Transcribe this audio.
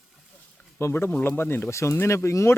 അപ്പം ഇവിടെ മുള്ളംപന്നിയുണ്ട്. പക്ഷെ ഒന്നിനെ ഇങ്ങോട്ട്.